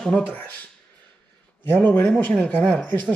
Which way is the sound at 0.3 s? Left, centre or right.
Left.